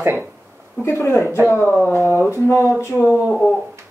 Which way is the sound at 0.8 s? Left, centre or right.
Left.